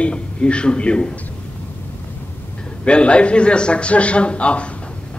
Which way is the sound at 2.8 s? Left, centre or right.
Centre.